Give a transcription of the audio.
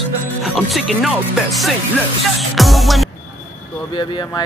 I'm taking all bets, say less. तो अभी अभी हम आए।